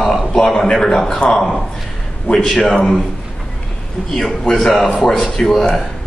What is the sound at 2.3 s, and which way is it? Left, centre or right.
Speech, centre.